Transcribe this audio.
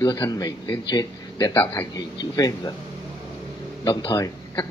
Đưa thân mình lên trên để tạo thành hình chữ V ngược. Đồng thời, các.